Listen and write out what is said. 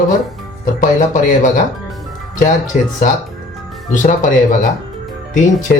बरोबर. तर पहिला पर्याय बघा 4/7, दुसरा पर्याय बघा 3.